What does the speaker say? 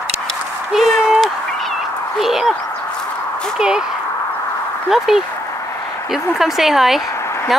Yeah. Yeah. Okay. Fluffy. You can come say hi. No?